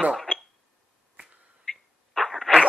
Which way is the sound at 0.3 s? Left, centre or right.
Left.